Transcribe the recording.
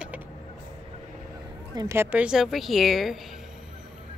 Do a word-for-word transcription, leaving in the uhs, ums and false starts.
And Pepper's over here.